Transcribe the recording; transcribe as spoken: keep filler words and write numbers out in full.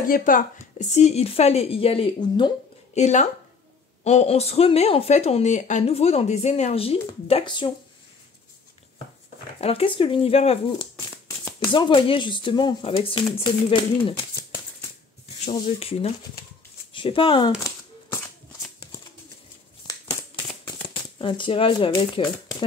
Saviez pas s'il fallait y aller ou non. Et là, on, on se remet, en fait, on est à nouveau dans des énergies d'action. Alors, qu'est-ce que l'univers va vous envoyer, justement, avec ce, cette nouvelle lune? J'en veux qu'une. Hein. Je fais pas un, un tirage avec euh, plein